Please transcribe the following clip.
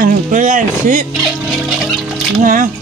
Pelai si. Nga.